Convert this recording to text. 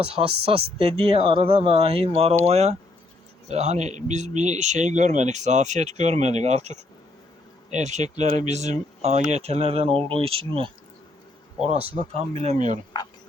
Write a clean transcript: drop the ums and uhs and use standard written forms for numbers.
Hassas dediği arada dahi Varroa'ya hani biz bir şey görmedik, zafiyet görmedik. Artık erkekleri bizim AGT'lerden olduğu için mi? Orasını tam bilemiyorum.